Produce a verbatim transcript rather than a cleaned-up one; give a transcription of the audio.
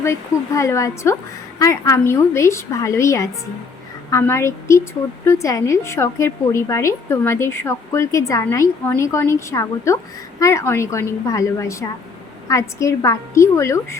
সবাই খুব ভালো আছো আর আমিও বেশ ভালোই আছি। আমার একটি ছোট্ট চ্যানেল শখের পরিবারে তোমাদের সকলকে জানাই অনেক অনেক স্বাগত আর অনেক অনেক ভালোবাসা। আজকের বারটি হলো।